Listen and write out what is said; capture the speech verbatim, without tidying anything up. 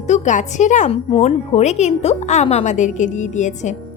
তো গাছের আম মন ভরে কিন্তু আম আমাদেরকে দিয়ে দিয়েছে।